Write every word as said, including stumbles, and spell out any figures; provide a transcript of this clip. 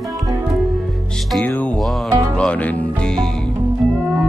Still water running deep.